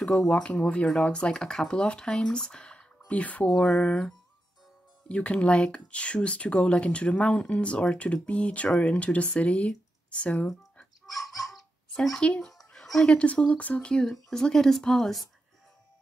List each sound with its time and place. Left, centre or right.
0.0 s speech: centre
5.0 s speech: centre
11.1 s dog: centre
12.2 s speech: centre
12.7 s music: centre
13.2 s speech: centre